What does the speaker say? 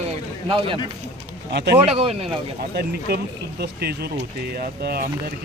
नाव घ्या ना. आता थोडं का होईना नाव घ्या. आता निकम सुद्धा स्टेजवर होते, आता आमदार.